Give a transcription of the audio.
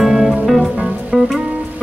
(no speech)